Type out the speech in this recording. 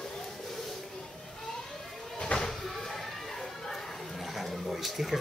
En dan gaan we mooie stickers.